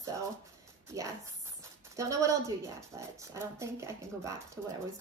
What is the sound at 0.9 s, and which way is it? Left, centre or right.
A woman's voice, centre.